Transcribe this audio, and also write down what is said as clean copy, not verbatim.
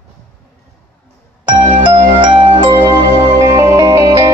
(no speech)